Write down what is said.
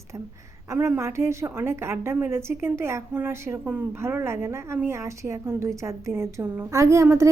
আমরা মাঠে এসে অনেক আড্ডা মেরেছি, কিন্তু এখন আর সেরকম ভালো লাগে না। আমি আসি এখন 2-4 দিনের জন্য। আগে আমাদের।